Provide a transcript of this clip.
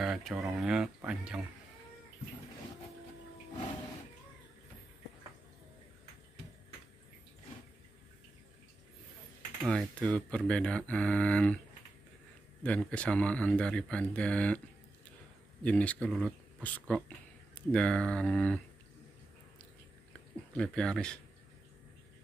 Corongnya panjang. Nah, itu perbedaan dan kesamaan daripada jenis kelulut Fusco dan Clypearis.